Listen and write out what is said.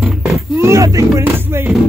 Nothing but enslaved.